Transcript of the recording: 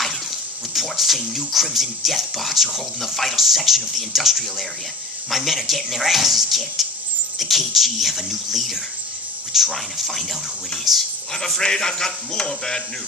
Reports say new Crimson Death bots are holding a vital section of the industrial area. My men are getting their asses kicked. The KG have a new leader. We're trying to find out who it is. I'm afraid I've got more bad news.